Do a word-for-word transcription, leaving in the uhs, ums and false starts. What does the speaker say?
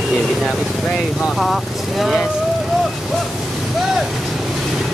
Here Vietnam is very hot. Hot, yeah. Yes.